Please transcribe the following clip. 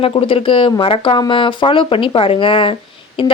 கொடுத்துருக்கு, மறக்காமல் ஃபாலோ பண்ணி பாருங்கள். இந்த